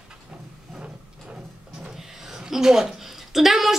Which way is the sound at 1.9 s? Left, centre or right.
Centre.